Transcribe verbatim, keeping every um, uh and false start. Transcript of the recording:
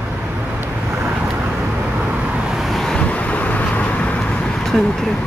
В центре.